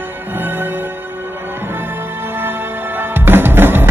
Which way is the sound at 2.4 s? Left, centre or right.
Right.